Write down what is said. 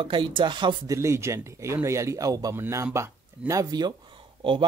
Bakayita Half the Legend, eyo nno yali album number Navio oba.